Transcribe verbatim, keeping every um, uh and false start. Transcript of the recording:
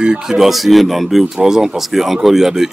Qui doit signer dans deux ou trois ans parce qu'encore il y a des.